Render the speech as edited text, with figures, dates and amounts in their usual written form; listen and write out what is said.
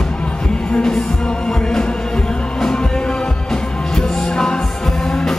Keep it somewhere in the middle, just my stand.